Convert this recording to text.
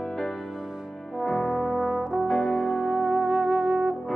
(no speech)